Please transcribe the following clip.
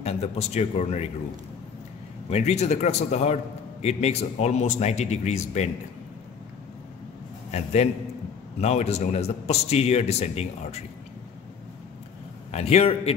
And the posterior coronary groove. When it reaches the crux of the heart, it makes an almost 90 degrees bend. And then now it is known as the posterior descending artery. And here it